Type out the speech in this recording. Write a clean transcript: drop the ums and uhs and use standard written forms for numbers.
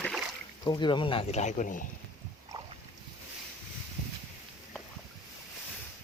ผมคิดว่ามันน่าจะหลายกว่านี้